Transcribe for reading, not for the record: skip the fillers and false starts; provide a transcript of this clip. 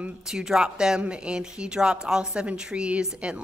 to drop them, and he dropped all 7 trees in